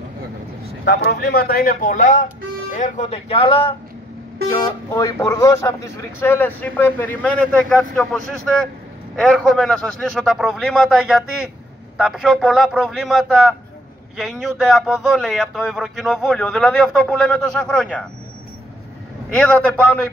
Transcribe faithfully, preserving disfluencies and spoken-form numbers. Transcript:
Τα προβλήματα είναι πολλά, έρχονται κι άλλα και ο, ο Υπουργός από τις Βρυξέλλες είπε: περιμένετε, κάτσετε όπως είστε, έρχομαι να σας λύσω τα προβλήματα, γιατί τα πιο πολλά προβλήματα γεννιούνται από εδώ, λέει, από το Ευρωκοινοβούλιο, δηλαδή αυτό που λέμε τόσα χρόνια. Είδατε πάνω.